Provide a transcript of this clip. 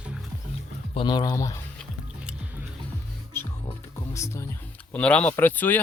Панорама. Чехол в такому стані. Панорама працює.